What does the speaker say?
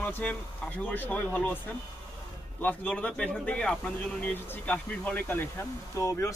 আছেন? আশা করি সবাই ভালো আছেন। তো আজকে জনতা ফ্যাশন থেকে আপনাদের জন্য নিয়ে এসেছি কাশ্মীর হলের কালেকশন। তো ভিউয়ার্স,